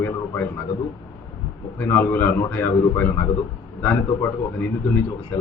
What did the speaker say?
రూపాయల నగదు, 34,150 రూపాయల నగదు, దానితో పాటు ఒక నిందితుడి నుంచి ఒక సెల్.